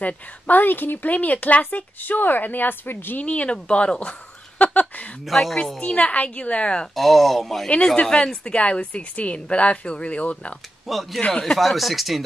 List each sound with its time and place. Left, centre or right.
0.0 s a woman's voice: left
3.2 s a woman's voice: left
4.6 s a sound: left
5.2 s speech: centre
5.8 s a woman's voice: left
7.0 s speech: centre
7.7 s a woman's voice: left
10.9 s speech: centre
11.1 s a woman's voice: left
11.4 s speech: centre